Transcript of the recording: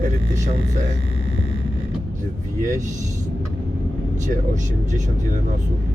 4281 osób.